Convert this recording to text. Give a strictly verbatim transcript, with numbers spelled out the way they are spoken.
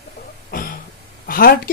Heart के।